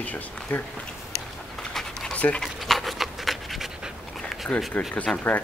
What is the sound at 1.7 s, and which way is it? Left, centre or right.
Dog, centre.